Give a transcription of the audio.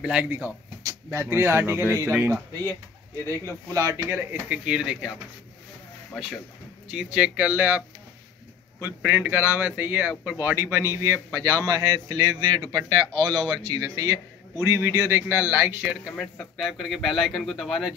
Black दिखाओ, बेहतरीन article है ईरम का, सही है। ये देख लो फुल आर्टिकल है, इसके घेर देखें आप, माशाल्लाह चीज चेक कर ले आप, फुल प्रिंट करा हुआ है, सही है। ऊपर बॉडी बनी हुई है, पजामा है, स्लीव्स है, दुपट्टा है, ऑल ओवर चीज है, सही है। पूरी वीडियो देखना, like share comment subscribe करके बेल आइकन को दबाना।